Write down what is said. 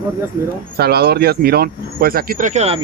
Díaz Mirón. Salvador Díaz Mirón. Pues aquí traje a mi